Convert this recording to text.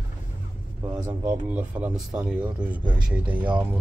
Bazen kablolar falan ıslanıyor. Rüzgar şeyden, yağmur.